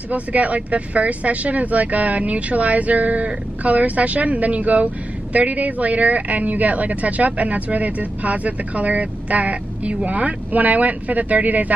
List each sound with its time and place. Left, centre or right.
0.1 s speech: right